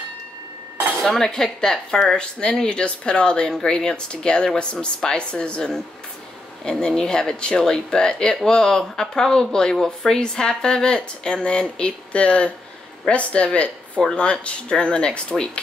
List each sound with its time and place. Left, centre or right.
1.0 s a woman's voice: centre